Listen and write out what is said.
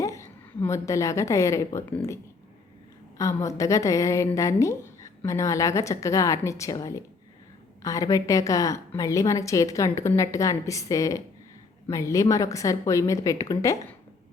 ముద్దలాగా తయారైపోతుంది. ఆ ముద్దగా తయారైన దాన్ని మనం అలాగా చక్కగా ఆరనిచ్చేవాలి. ఆరబెట్టాక మళ్ళీ మనకు చేతికి అంటుకున్నట్టుగా అనిపిస్తే మళ్ళీ మరొకసారి పొయ్యి మీద పెట్టుకుంటే.